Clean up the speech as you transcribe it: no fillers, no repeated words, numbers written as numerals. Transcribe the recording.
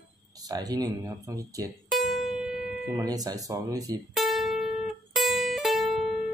สายที่1นะครับช่องที่7ขึ้นมาเล่นสาย2ช่องที่10